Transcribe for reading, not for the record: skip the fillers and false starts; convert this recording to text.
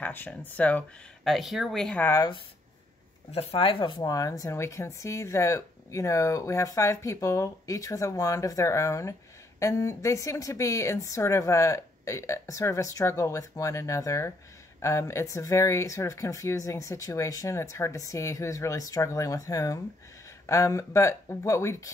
Passion. So here we have the Five of Wands, and we can see that, you know, we have five people, each with a wand of their own, and they seem to be in sort of a struggle with one another. It's a very sort of confusing situation. It's hard to see who's really struggling with whom. But what we